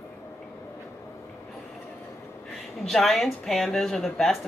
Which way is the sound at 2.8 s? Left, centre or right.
Centre.